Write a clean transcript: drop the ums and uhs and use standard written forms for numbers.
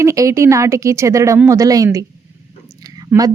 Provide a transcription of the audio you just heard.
1880 నాటికి చెదరడం మొదలైంది.